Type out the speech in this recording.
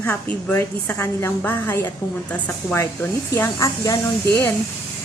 Happy birthday sa kanilang bahay at pumunta sa kwarto ni Fyang at ganon din.